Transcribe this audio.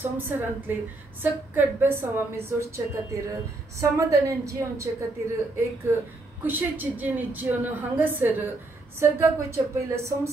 संवसारांतली सक्कट बेसांव आमी जोडचे खातीर, समाधानान जियोवचे खातीर, एक खुशेची जिणी जिवन हांगासर सर्गाक वयचे पयले.